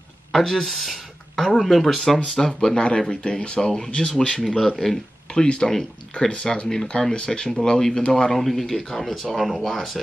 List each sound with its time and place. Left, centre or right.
0.3 s speech: centre
2.4 s speech: left
8.3 s speech: centre